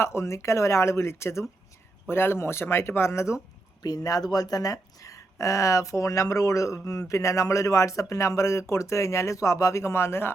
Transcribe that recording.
ഒന്നിക്കൽ ഒരാൾ വിളിച്ചതും ഒരാൾ മോശമായിട്ട് പറഞ്ഞതും, പിന്നെ അതുപോലെ തന്നെ ഫോൺ നമ്പർ പിന്നെ നമ്മളൊരു വാട്സപ്പ് നമ്പർ കൊടുത്തു കഴിഞ്ഞാൽ സ്വാഭാവികമാണ്.